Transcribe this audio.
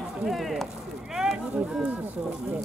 チームで出場して。